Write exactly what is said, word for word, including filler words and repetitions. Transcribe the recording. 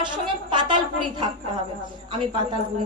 সঙ্গে পাতালপুরি থাকতে হবে। আমি পাতালপুরি।